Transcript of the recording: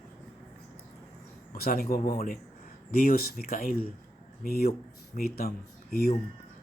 Usalin ko po ulit. Dios Mikael, Miyok, Mitam, Hiyum.